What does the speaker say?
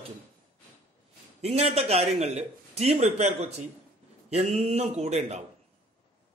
ഇങ്ങനത്തെ കാര്യങ്ങളിൽ team repair Kochi എന്നും കൂടെ ഉണ്ടാവും.